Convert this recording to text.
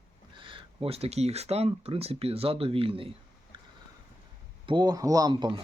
Ось такий їх стан, в принципі, задовільний. По лампам.